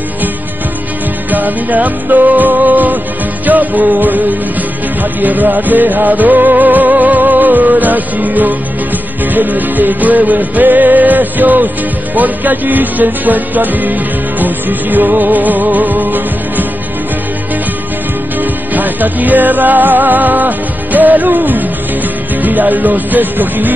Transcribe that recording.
Caminando yo voy a tierra de adoración, en este nuevo Efesios, porque allí se encuentra mi posición. A esta tierra de luz irán los escogidos.